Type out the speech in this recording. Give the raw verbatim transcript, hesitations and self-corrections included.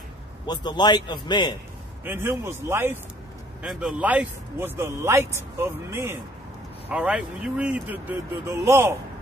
Was the light of man. In him was life, and the life was the light of men. All right, when you read the, the, the, the law,